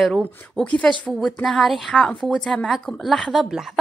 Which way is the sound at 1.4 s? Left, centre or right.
Centre.